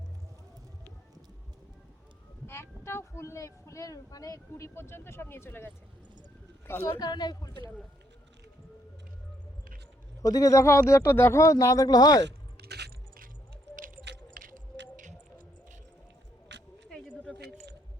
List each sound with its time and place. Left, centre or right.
2.5 s speech: left
6.8 s speech: left
10.2 s speech: left